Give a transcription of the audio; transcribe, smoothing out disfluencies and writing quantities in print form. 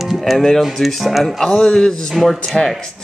And they don't do and all it is is more text.